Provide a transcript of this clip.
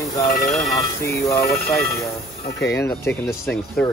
Out of there, and I'll see what size they are. Okay, I ended up taking this thing third.